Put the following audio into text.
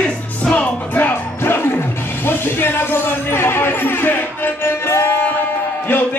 This song about nothing. Once again, I go by the name of R2 Tech. Yo,